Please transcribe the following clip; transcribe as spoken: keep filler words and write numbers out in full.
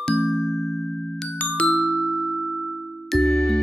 (no speech)